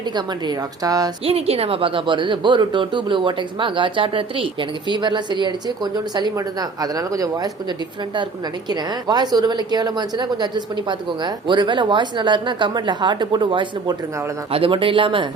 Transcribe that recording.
Commentary rock stars. இன்னைக்கு நம்ம பார்க்க போறது Boruto 2 Blue Vortex manga chapter 3. எனக்கு ஃபீவர்லாம் சரியாயிடுச்சு, கொஞ்சோண்டு சளி மட்டும் தான். அதனால கொஞ்சம் வாய்ஸ் கொஞ்சம் டிஃப்ரெண்டா இருக்கும்னு நினைக்கிறேன். வாய்ஸ் ஒருவேளை கேவலமா இருந்துச்சுன்னா கொஞ்சம் அட்ஜஸ்ட் பண்ணி பாத்துக்கோங்க. ஒருவேளை வாய்ஸ் நல்லா இருக்குன்னா கமெண்ட்ல ஹார்ட் போட்டு வாய்ஸ்னு போட்டுருங்க, அவ்வளவுதான். அது மட்டும் இல்லாம